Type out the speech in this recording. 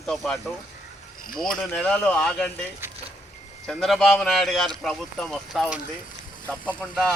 తో పాటు 3 నెలలు ఆగండి, చంద్రబాబు నాయుడు గారి ప్రభుత్వం వస్తూ ఉంది, తప్పకుండా.